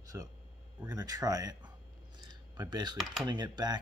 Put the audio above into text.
So we're going to try it by basically putting it back.